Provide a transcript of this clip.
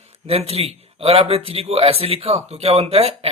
Then 3, अगर आपने 3 को ऐसे लिखा तो क्या बनता है?